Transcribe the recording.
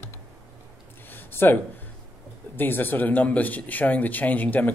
So these are sort of numbers showing the changing demographics.